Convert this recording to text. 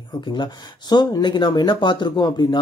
ஓகேங்களா? ஸோ இன்னைக்கு நாம என்ன பார்த்துருக்கோம் அப்படின்னா,